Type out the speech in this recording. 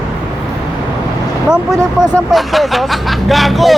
Ma'am, pwede pa sa 5 pesos? Gago!